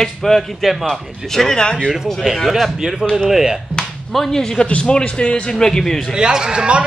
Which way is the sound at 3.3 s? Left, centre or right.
Centre.